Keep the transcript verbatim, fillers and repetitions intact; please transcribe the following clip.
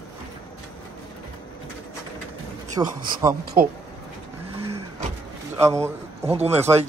今日散歩。あの、本当ね、最近。